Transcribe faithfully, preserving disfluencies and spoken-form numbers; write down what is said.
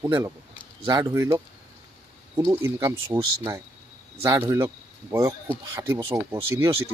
কোনে ল'ব? যাৰ ধৰি লওক কোনো ইনকাম চ'ৰ্চ নাই, যাৰ ধৰি লওক বয়স খুব ষাঠি বছৰ ওপৰ, ছিনিয়ৰ চিটিজেন।